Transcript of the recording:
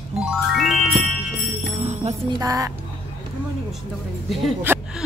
고맙습니다. 할머니 오신다고 그랬는데.